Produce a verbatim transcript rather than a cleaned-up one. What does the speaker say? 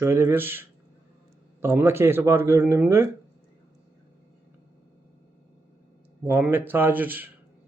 Şöyle bir damla kehribar görünümlü Muhammed Tacir.